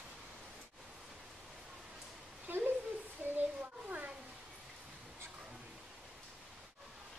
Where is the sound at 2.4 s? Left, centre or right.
Right.